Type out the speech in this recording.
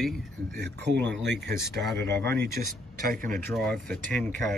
The coolant leak has started. I've only just taken a drive for 10K.